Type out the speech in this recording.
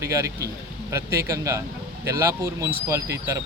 గారికి ప్రత్యేకంగా తెల్లాపూర్ మున్సిపాలిటీ తరపు.